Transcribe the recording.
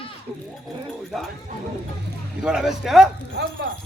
இதோட வேஸ்ட். ஆமா.